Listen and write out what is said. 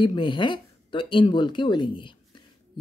में है तो इन बोल के बोलेंगे।